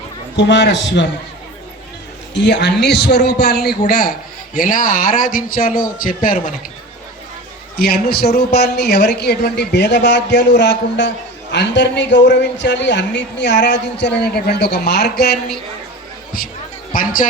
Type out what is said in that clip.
కుమారస్వామి. ఈ అన్ని స్వరూపాల్ని కూడా ఎలా ఆరాధించాలో చెప్పారు మనకి. ఈ అన్ని స్వరూపాల్ని ఎవరికి ఎటువంటి భేదబాధ్యాలు రాకుండా అందరినీ గౌరవించాలి, అన్నిటినీ ఆరాధించాలి అనేటటువంటి ఒక మార్గాన్ని పంచ.